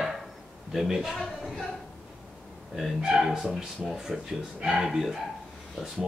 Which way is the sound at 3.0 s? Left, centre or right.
Centre.